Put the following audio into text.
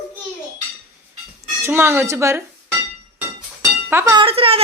சும்மா அங்கே வச்சு பாரு. பாப்பா உடச்சிடாத.